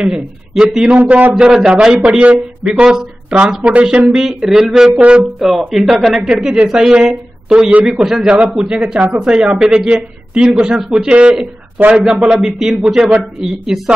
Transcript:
ये तीनों को आप जरा ज्यादा ही पढ़िए, because transportation भी रेलवे को इंटरकनेक्टेड के जैसा ही है, तो ये भी क्वेश्चन ज्यादा पूछने के चांसेस है। यहाँ पे देखिए तीन क्वेश्चंस पूछे, फॉर एग्जांपल अभी तीन पूछे, बट इस।